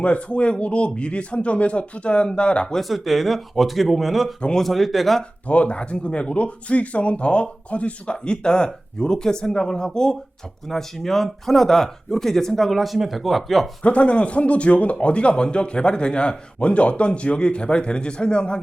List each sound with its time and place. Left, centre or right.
0.0 s speech: left
2.7 s speech: centre
5.5 s speech: left
10.7 s speech: centre
13.8 s speech: left